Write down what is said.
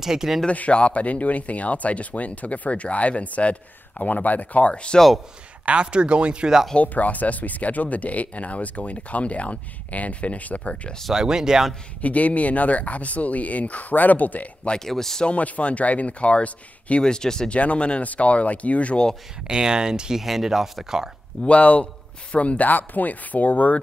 Take it into the shop. I didn't do anything else. I just went and took it for a drive and said, I want to buy the car. So after going through that whole process, we scheduled the date and I was going to come down and finish the purchase. So I went down, he gave me another absolutely incredible day. Like, it was so much fun driving the cars. He was just a gentleman and a scholar like usual, and he handed off the car. Well, from that point forward,